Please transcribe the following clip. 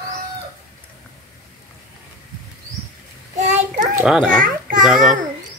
Quá đã. Sao con?